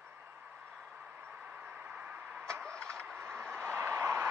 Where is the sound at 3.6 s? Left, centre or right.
Right.